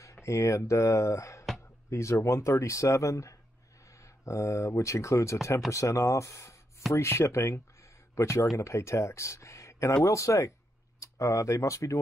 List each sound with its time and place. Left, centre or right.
0.0 s speech: left